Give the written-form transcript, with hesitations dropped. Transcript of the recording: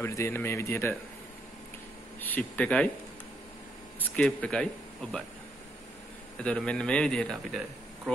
අපිට තියෙන මේ විදිහට shift එකයි escape එකයි ඔබන්න. එතකොට මෙන්න මේ විදිහට අපිට.